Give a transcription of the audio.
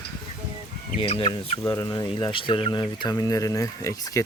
Yemlerini, sularını, ilaçlarını, vitaminlerini eksik.